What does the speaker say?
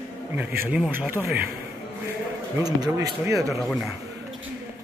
Venga, aquí salimos a la torre. Veus, Museu d'Història de Tarragona.